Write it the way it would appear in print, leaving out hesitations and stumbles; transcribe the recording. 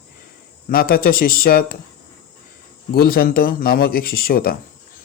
नाथाच्या शिष्यात गुलसंत नामक एक शिष्य होता.